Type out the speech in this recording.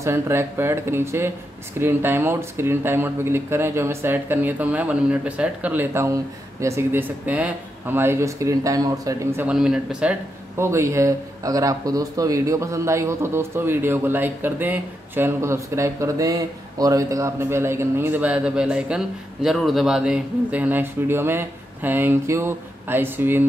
And track pad के नीचे screen time out पे क्लिक करें। जो हमें सेट करनी है तो मैं 1 मिनट पे सेट कर लेता हूँ। जैसे कि देख सकते हैं हमारी जो screen time out setting है 1 मिनट पे सेट हो गई है। अगर आपको दोस्तों वीडियो पसंद आई हो तो दोस्तों वीडियो को लाइक कर दें, चैनल को सब्सक्राइब कर दें और अभी तक आपने बेल आइकन नहीं दबाया तो बेल आइकन ज़रूर दबा दें। मिलते हैं नेक्स्ट वीडियो में। Thank you. I see you.